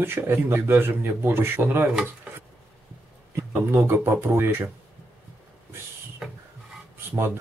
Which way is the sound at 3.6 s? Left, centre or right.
Right.